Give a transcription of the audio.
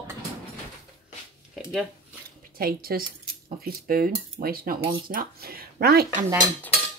Get your potatoes off your spoon, waste not, want not. Right, and then